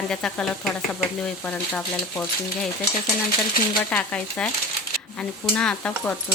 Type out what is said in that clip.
कांद्याचा कलर थोडासा बदली होईपर्यंत आपल्याला परतून घ्यायचा आहे. त्याच्यानंतर हिंग टाकायचा आहे आणि पुन्हा आता परतून.